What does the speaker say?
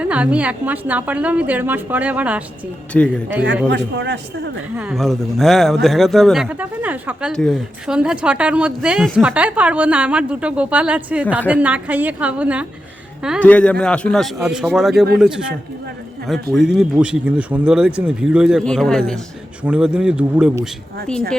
আমি এক মাস না পারলেও আমি 1.5 মাস পরে আবার আসছি। ঠিক আছে, ঠিক আছে, ভালো থাকুন। পর আসতে হবে। হ্যাঁ। ভালো থাকুন। হ্যাঁ, দেখাতে হবে না? দেখাতে হবে না, সকাল ঠিক আছে। সন্ধ্যা 6টার মধ্যে, 6টায় পারবো না, আমার দুটো গোপাল আছে, তাদের না খাইয়ে খাবো না। হ্যাঁ। ঠিক আছে, আপনি আসুন। আর সবার আগে বলেছি, আমি প্রতিদিনই বসি, কিন্তু সন্ধ্যেবেলা দেখছেন না, ভিড় হয়ে যায়, কথা বলা যায় না। শনিবার দিন যে দুপুরে বসি। 3টে।